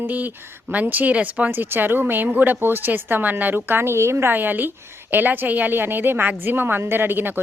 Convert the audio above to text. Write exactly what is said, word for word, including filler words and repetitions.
మంచి రెస్పాన్స్ ఇచ్చారు. మేము కూడా పోస్ట్ చేస్తామన్నారు. కానీ ఏం రాయాలి, ఎలా చేయాలి అనేది మ్యాక్సిమం అందరు అడిగిన.